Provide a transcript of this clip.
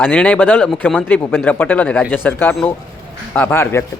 આ નિર્ણય બદલ મુખ્યમંત્રી ભૂપેન્દ્ર પટેલ અને રાજ્ય સરકારનો આભાર વ્યક્ત.